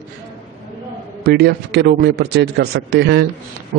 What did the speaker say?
PDF के रूप में परचेज कर सकते हैं।